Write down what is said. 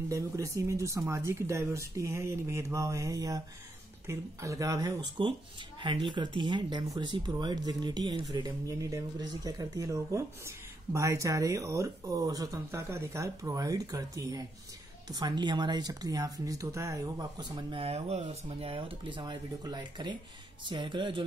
Democracy में जो सामाजिक डाइवर्सिटी है यानी भेदभाव है या फिर अलगाव है उसको हैंडल करती है। Democracy provide dignity and freedom, यानी डेमोक्रेसी क्या करती है, लोगों को भाईचारे और स्वतंत्रता का अधिकार प्रोवाइड करती है। तो फाइनली हमारा ये चैप्टर यहाँ फिनिश होता है। I hope आपको समझ में आया होगा, अगर समझ में आया हो तो प्लीज़ हमारे वीडियो को लाइक करें, शेयर करें। जो।